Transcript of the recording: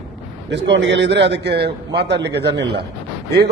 Discount ಕೇಳಿದ್ರೆ ಅದಕ್ಕೆ ಮಾತಾಡ್ಲಿಕ್ಕೆ ಜನ ಇಲ್ಲ ಈಗ.